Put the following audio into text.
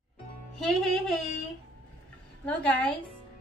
Hey, hey, hey! Hello guys!